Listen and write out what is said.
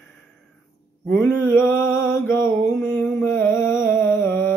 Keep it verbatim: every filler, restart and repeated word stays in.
قل يا قوم ما.